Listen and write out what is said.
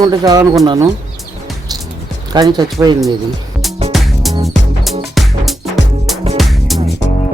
ఉంటే చాలా అనుకున్నాను, కానీ చచ్చిపోయింది ఇది.